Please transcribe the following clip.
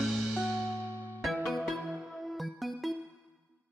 (no speech)